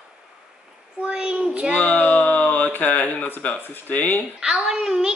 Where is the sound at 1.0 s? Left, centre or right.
Centre.